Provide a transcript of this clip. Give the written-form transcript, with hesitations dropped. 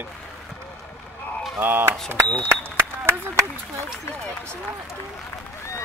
Ah, some goal. There was about 12 free kicks in that game.